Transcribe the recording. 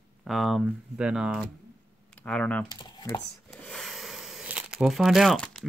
Then I don't know. We'll find out.